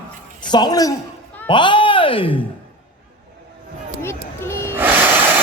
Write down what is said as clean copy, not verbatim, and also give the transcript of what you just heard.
2 1 ไป มิดกรี